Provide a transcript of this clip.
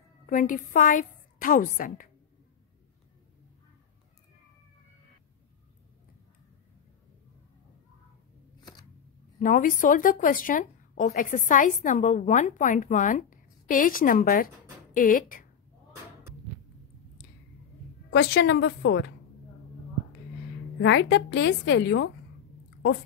25,000. Now we solve the question of exercise number 1.1, page number 8. Question number 4. Write the place value of